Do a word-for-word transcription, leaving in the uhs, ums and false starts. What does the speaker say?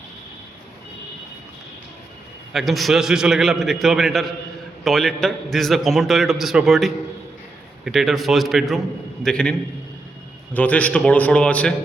একদম সোজাসুজি চলে গেলে আপনি দেখতে পাবেন এটার টয়লেটটা। This is the common toilet of this property. এটা এটার ফার্স্ট বেডরুম, দেখে নিন, যথেষ্ট বড় সড়ো আছে।